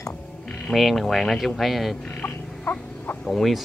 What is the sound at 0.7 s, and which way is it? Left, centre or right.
Speech, centre.